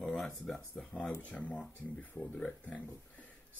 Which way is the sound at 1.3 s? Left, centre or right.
Left.